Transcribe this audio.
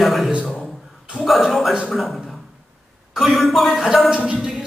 요약을 해서 두 가지로 말씀을 합니다. 그 율법의 가장 중심적인